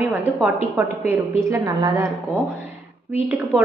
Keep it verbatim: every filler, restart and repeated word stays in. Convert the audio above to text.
வந்து forty forty five ருபீஸில் நல்லா தான் இருக்கும். வீட்டுக்கு போட.